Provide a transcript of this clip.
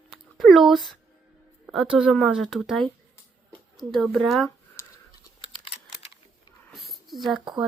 Plus. A to zamarzę tutaj. Dobra. Zakładamy.